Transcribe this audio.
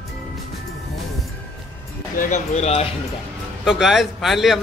तो guys finally हम।